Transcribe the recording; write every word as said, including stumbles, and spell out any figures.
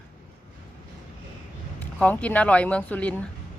ของกินอร่อยเมืองสุรินทร์